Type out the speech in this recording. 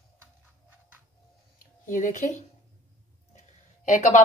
ये देखें, एक कबाब।